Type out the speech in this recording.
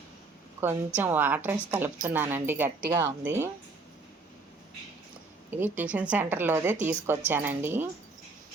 కొంచెం వాటర్ వేసి కలుపుతున్నానండి, గట్టిగా ఉంది. ఇది టిఫిన్ సెంటర్లోదే తీసుకొచ్చానండి.